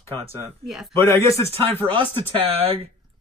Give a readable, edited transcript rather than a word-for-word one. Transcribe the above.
content. Yes. But I guess it's time for us to tag.